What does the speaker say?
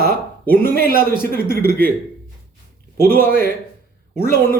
ஒண்ணுமே இல்லாத விஷயத்தை வித்துக்கிட்டு இருக்கு. பொதுவாகவே உள்ள ஒன்று.